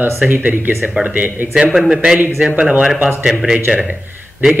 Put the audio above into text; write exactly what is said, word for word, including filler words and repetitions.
सही तरीके से पढ़ते हैं। एग्जाम्पल में पहली एग्जाम्पल हमारे पास टेम्परेचर है। देखिए।